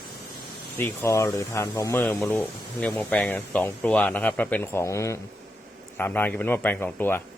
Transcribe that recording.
ซีคอหรือ transformer ไม่รู้เรียกหม้อแปลงสองตัวนะครับ ถ้าเป็นของ สามทางจะเป็นหม้อแปลงสองตัว